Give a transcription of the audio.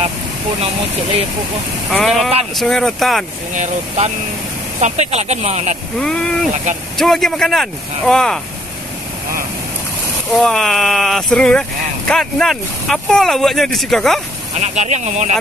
Apo namo ciek lai, apo ko? Sungai Rotan. Sungai Rotan. Sungai Rotan sampai ka Lagan mah, Nan. Lagan. Cubo lagi makanan. Wah. Wah, seru, eh. Kan, Nan, apo lauaknyo di siko ko? Anak gariang namo, Nan.